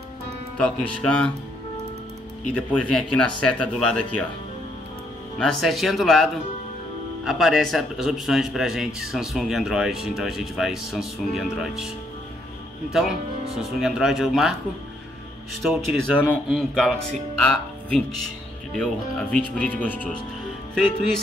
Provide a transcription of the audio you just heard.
Toca em scan e depois vem aqui na seta do lado aqui, ó. Na setinha do lado aparece as opções pra gente Samsung Android. Então a gente vai Samsung Android. Então, Samsung Android eu marco. Estou utilizando um Galaxy A20, entendeu? A20 bonito e gostoso. Feito isso,